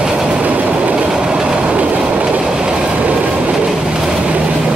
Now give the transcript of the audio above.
(no speech)